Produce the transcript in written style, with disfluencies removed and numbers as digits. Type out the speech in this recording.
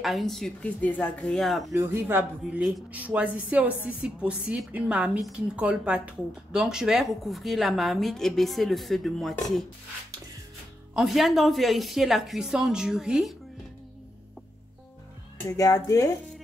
À une surprise désagréable, le riz va brûler. Choisissez aussi si possible une marmite qui ne colle pas trop. Donc je vais recouvrir la marmite et baisser le feu de moitié. On vient donc vérifier la cuisson du riz. Regardez.